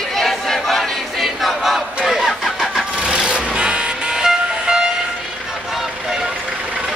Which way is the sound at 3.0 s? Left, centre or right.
Right.